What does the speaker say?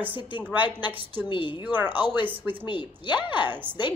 Sitting right next to me. You are always with me. Yes, they